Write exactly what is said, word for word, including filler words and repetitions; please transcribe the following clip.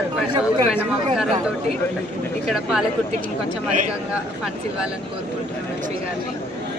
పైన మమకారంతో ఇక్కడ పాలకుర్తికి ఇంకొంచెం అధికంగా ఫండ్స్ ఇవ్వాలని కోరుకుంటున్నాం ఎంపీ గారిని.